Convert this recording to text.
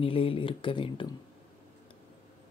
நிலையில் இருக்க வேண்டும்.